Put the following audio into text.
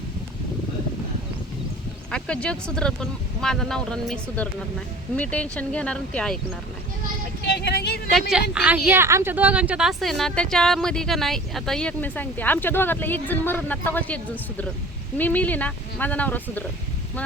अख्खं जग सुधरत पण माझा नवरा आणि मी सुधरणार नाही. मी टेन्शन घेणार आणि ते ऐकणार नाही. त्याच्या ह्या आमच्या दोघांच्यात असं आहे ना, त्याच्यामध्ये का नाही. आता एक मी सांगते, आमच्या दोघातलं एक जण मरत ना तेव्हाच एक जण सुधरत. मी मिली ना, माझा नवरा सुधरत. मग.